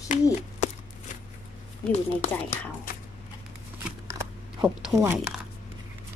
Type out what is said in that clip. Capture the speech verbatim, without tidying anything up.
ที่ อยู่ในใจเขา หกถ้วย